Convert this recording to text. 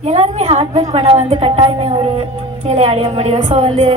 எல்லாருமே hard work பண்ணால் வந்து கட்டாயமே ஒரு நிலை அடைய முடியும். ஸோ வந்து.